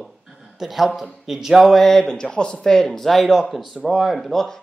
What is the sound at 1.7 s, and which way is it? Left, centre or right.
Speech, centre.